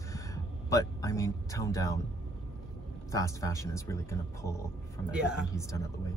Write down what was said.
But I mean, tone down, fast fashion is really gonna pull from everything he's done at Loewe.